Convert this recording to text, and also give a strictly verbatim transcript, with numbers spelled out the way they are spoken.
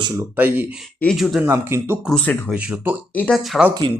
তাই এই যুদ্ধের নাম কিন্তু ক্রুসেড হয়েছিল। তো এটা ছাড়াও কিন্তু।